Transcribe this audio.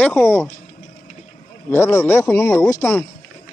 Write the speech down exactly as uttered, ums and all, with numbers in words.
Lejos. Verlas lejos no me gustan.